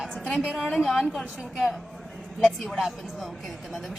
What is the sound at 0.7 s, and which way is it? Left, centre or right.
A woman's voice, centre.